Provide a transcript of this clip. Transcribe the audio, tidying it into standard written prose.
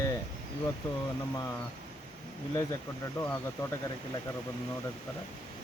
ಇವತ್ತು ನಮ್ಮ village accountant ಹಾಗೂ ತೋಟಗಾರಿಕೆ ಇಲಾಖೆಯವರು ಬಂದು ನೋಡಿರ್ತಾರೆ.